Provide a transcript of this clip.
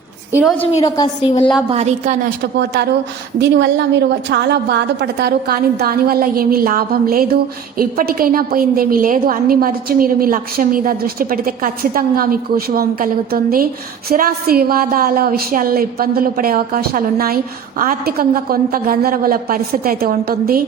ఈరోజు మీరు ఒక స్త్రీ వల్ల భారీగా నష్టపోతారు. దీనివల్ల మీరు చాలా బాధపడతారు. కానీ దానివల్ల ఏమీ లాభం లేదు. ఇప్పటికైనా పోయిందేమీ లేదు. అన్ని మరిచి మీరు మీ లక్ష్యం మీద దృష్టి పెడితే ఖచ్చితంగా మీకు శుభం కలుగుతుంది. స్థిరాస్తి వివాదాల విషయాల్లో ఇబ్బందులు పడే అవకాశాలు ఉన్నాయి. ఆర్థికంగా కొంత గందరగోళ పరిస్థితి అయితే ఉంటుంది.